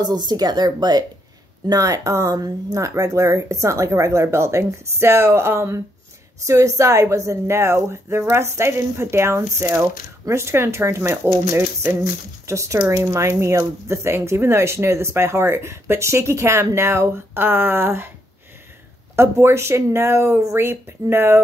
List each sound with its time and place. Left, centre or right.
0.0 s speech: right
1.7 s speech: right
19.1 s speech: right